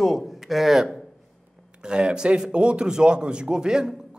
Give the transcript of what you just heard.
Outros órgãos de governo.